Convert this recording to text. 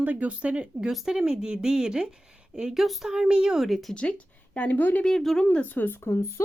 Gösteremediği değeri göstermeyi öğretecek. Yani böyle bir durum da söz konusu.